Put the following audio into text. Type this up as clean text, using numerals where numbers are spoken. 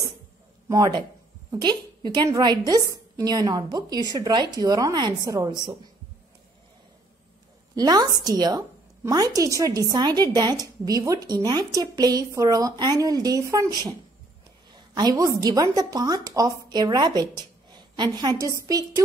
Model. Okay, you can write this in your notebook. You should write your own answer also. Last year, my teacher decided that we would enact a play for our annual day function. I was given the part of a rabbit and had to speak two